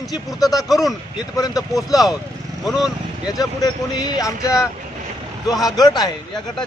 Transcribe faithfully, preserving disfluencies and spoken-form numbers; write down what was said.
पूर्तता करून इथपर्यंत पोहोचलो आहोत. म्हणून याच्या पुढे कोणीही आमच्या जो हा गट आहे या गटात.